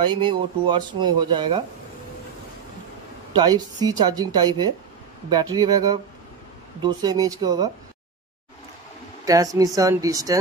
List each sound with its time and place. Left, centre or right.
0.0 s speech: centre
3.3 s speech: centre
9.2 s speech: centre